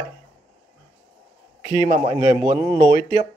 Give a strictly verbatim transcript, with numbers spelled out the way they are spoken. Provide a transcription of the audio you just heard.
Khi mà mọi người muốn nối tiếp.